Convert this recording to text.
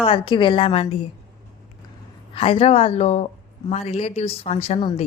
హైదరాబాద్కి వెళ్ళామండి. హైదరాబాద్లో మా రిలేటివ్స్ ఫంక్షన్ ఉంది.